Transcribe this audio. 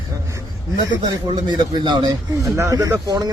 ഇന്നത്തെ തെറി ഫുള്ള് നീലക്കുയിലാവണേ. അല്ല, അതെന്താ ഫോൺ?